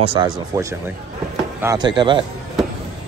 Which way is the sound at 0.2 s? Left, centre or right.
Centre.